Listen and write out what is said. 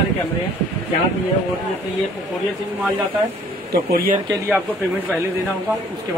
कैमरे हैं यहाँ भी है और ये कोरियर से भी माल जाता है, तो कोरियर के लिए आपको पेमेंट पहले देना होगा, उसके बाद।